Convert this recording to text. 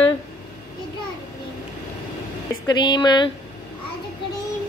Ice cream. Ice cream.